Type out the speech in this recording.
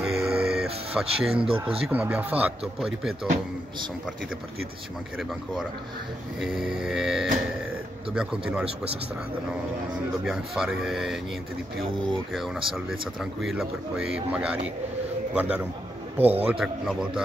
E facendo così come abbiamo fatto, poi ripeto, sono partite partite, ci mancherebbe ancora, e dobbiamo continuare su questa strada, non dobbiamo fare niente di più che una salvezza tranquilla per poi magari guardare un po' oltre una volta.